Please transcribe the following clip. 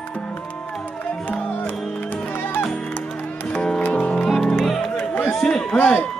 Oh shit, all right.